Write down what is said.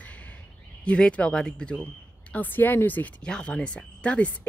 Je weet wel wat ik bedoel. Als jij nu zegt, ja Vanessa, dat is